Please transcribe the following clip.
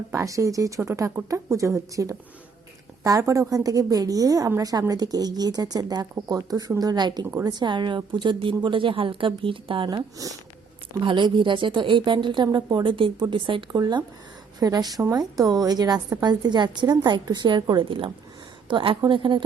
পাশে যে ছোট ঠাকুরটা পুজো হচ্ছিল। তারপরে ওখান থেকে বেরিয়ে আমরা সামনের দিকে এগিয়ে যাচ্ছে। দেখো কত সুন্দর লাইটিং করেছে। আর পুজোর দিন বলে যে হালকা ভিড় তা না, ভালোই ভিড় আছে। তো এই প্যান্ডেলটা আমরা পরে দেখবো ডিসাইড করলাম ফেরার সময়। তো এই যে রাস্তা পাশ দিয়ে যাচ্ছিলাম, তাই একটু শেয়ার করে দিলাম। তো এখন এখানে একটা